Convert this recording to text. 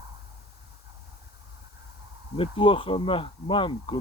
Неплохо на манку.